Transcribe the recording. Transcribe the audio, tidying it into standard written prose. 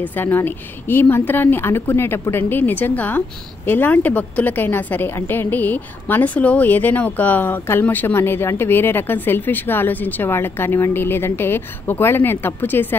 చేశాను అని. ఈ మంత్రాన్ని అనుకునేటప్పుడు అండి నిజంగా ఎలాంటి భక్తులకైనా సరే, అంటే అండి మనసులో ఏదైనా ఒక కల్మషం అనేది, అంటే వేరే రకం సెల్ఫిష్గా ఆలోచించే వాళ్ళకి కానివ్వండి, లేదంటే ఒకవేళ నేను తప్పు చేశాను.